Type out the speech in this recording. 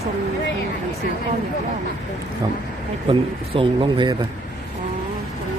ส่งหนังสือข้อเรียกร้อง ครับ เปิ้นส่งลงเพจอะ อ๋อ ส่ง